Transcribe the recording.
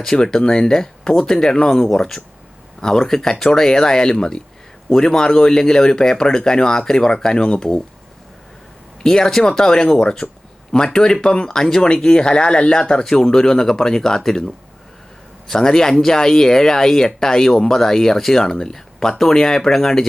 ഇറച്ചി വെട്ടുന്നതിന്റെ പോത്തിന്റെ എണ്ണം അങ്ങ് കുറച്ചു. അവർക്ക് കച്ചവടം ഏതായാലും മതി. ഒരു മാർഗ്ഗവും ഇല്ലെങ്കിൽ അവർ പേപ്പർ എടുക്കാനും ആക്രി പറക്കാനും അങ്ങ് പോകും. ഈ ഇറച്ചി മൊത്തം അവരങ്ങ് കുറച്ചു. മറ്റവരിപ്പം 5 മണിക്ക് ഹലാലല്ലാത്ത ഇറച്ചി കൊണ്ടുവരുമെന്നൊക്കെ പറഞ്ഞ് കാത്തിരുന്നു. സംഗതി 5ആയി, 7ആയി, 8ആയി, 9ആയി, ഇറച്ചി കാണുന്നില്ല. 10 മണിയായപ്പോഴെങ്ങാണ്ട്.